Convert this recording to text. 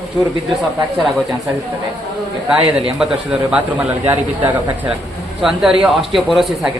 ಚೂರು ಬಿದ್ದರೂ ಸಹ ಫ್ರಾಕ್ಚರ್ ಆಗೋ ಚಾನ್ಸಸ್ ಇರ್ತದೆ. ಈ ಪ್ರಾಯದಲ್ಲಿ 80 ವರ್ಷದವರು ಬಾತ್ರೂಮಲ್ಲಿ ಜಾರಿ ಬಿದ್ದಾಗ ಫ್ರಾಕ್ಚರ್ ಆಗ್ತದೆ. ಸೊ ಅಂಥವರಿಗೆ ಆಸ್ಟಿಯೋಪೊರೋಸಿಸ್ ಆಗಿರ್ತದೆ.